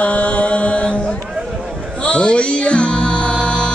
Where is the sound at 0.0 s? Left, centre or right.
Left.